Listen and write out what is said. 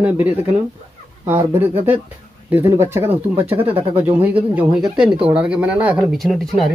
ᱵᱮᱨᱮᱫ ᱟᱠᱟᱱᱟ᱾ ᱟᱨ ᱵᱮᱨᱮᱫ ᱠᱟᱛᱮᱫ ᱫᱟᱹᱛᱟᱹᱱᱤ ᱯᱷᱟᱨᱪᱟ ᱠᱟᱛᱮ, ᱦᱩᱛᱩᱢ ᱯᱷᱟᱨᱪᱟ ᱠᱟᱛᱮ, ᱫᱟᱠᱟ ᱠᱚ ᱡᱚᱢ ᱦᱩᱭ ᱠᱟᱛᱮ, ᱱᱤᱛᱚᱜ ᱚᱲᱟᱜ ᱨᱮᱜᱮ ᱢᱮᱱᱟᱜᱼᱟ᱾ ᱮᱠᱷᱚᱱ ᱵᱤᱪᱷᱱᱟᱹ ᱴᱤᱪᱷᱱᱟᱹ ᱟᱹᱣᱨᱤ᱾